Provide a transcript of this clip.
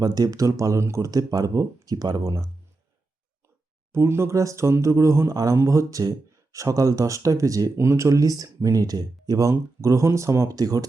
বা দেবদোল পালন করতে পারবো কি পারবো না। পূর্ণগ্রাস চন্দ্রগ্রহণ আরম্ভ হচ্ছে সকাল 10টা বেজে 39 মিনিটে এবং গ্রহণ সমাপ্তি ঘটছে।